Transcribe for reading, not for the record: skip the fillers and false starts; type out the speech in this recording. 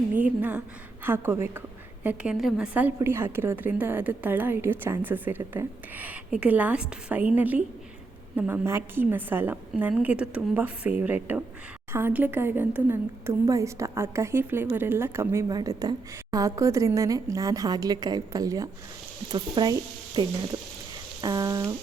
ನೀರನ್ನ ಹಾಕ್ಕೋಬೇಕು. ಯಾಕೆ ಅಂದರೆ ಮಸಾಲೆ ಪುಡಿ ಹಾಕಿರೋದ್ರಿಂದ ಅದು ತಳ ಹಿಡಿಯೋ ಚಾನ್ಸಸ್ ಇರುತ್ತೆ. ಈಗ ಲಾಸ್ಟ್ ಫೈನಲಿ ನಮ್ಮ ಮ್ಯಾಗಿ ಮಸಾಲ, ನನಗಿದು ತುಂಬ ಫೇವ್ರೇಟು. ಹಾಗಲಕಾಯಿಗಂತೂ ನನಗೆ ತುಂಬ ಇಷ್ಟ. ಆ ಕಹಿ ಫ್ಲೇವರೆಲ್ಲ ಕಮ್ಮಿ ಮಾಡುತ್ತೆ. ಹಾಕೋದ್ರಿಂದನೇ ನಾನು ಹಾಗಲಕಾಯಿ ಪಲ್ಯ ಅಥವಾ ಫ್ರೈ ತಿನ್ನೋದು.